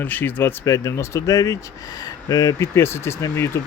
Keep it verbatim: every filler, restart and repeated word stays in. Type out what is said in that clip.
нуль шість двадцять п'ять дев'яносто дев'ять. Е, Підписуйтесь на мій YouTube.